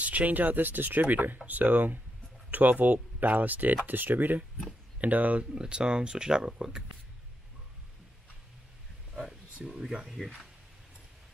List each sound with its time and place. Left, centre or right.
0.0 s speech: right; by 6.8 s centre
9.1 s a sound: centre
9.7 s speech: centre